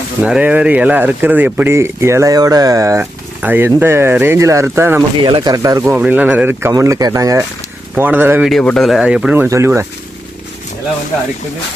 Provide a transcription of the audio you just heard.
நிறைய பேர் இலை அறுக்கிறது எப்படி, இலையோட அது எந்த ரேஞ்சில் அறுத்தா நமக்கு இலை கரெக்டாக இருக்கும் அப்படின்லாம் நிறைய பேர் கமெண்ட்டில் கேட்டாங்க. போன தடவை வீடியோ போட்டதில் அது எப்படின்னு கொஞ்சம் சொல்லிவிட. இலை வந்து அறுக்கிறது.